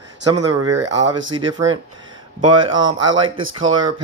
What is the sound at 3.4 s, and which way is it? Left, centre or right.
Speech, right.